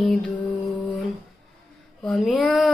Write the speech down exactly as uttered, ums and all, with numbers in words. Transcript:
ومن.